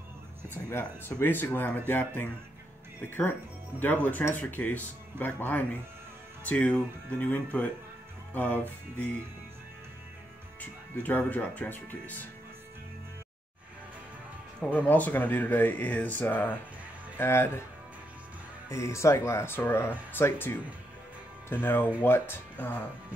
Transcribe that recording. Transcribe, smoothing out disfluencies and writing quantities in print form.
It's like that. So basically I'm adapting the current doubler transfer case back behind me to the new input of the DriverDrop transfer case. What I'm also going to do today is add a sight glass or a sight tube to know what